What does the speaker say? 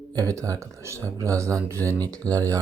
Evet arkadaşlar, birazdan düzenekliler.